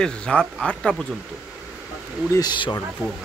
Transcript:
রাত 8টা পর্যন্ত। ওরে সর্বনাশ।